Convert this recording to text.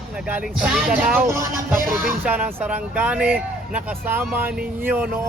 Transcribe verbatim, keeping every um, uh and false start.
Na galing sa Mindanao, sa probinsya ng Sarangani, nakasama ninyo noon.